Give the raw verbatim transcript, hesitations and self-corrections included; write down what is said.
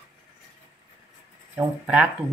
É um prato.